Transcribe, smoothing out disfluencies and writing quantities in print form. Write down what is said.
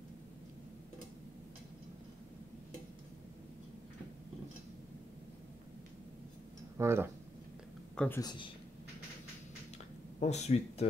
Voilà, comme ceci. Ensuite,